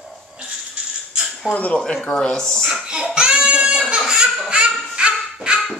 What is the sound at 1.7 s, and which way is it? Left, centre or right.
Speech, centre.